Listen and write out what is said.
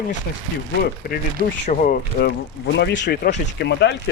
Зовнішності в предыдущого, в новішої трошечки модельки.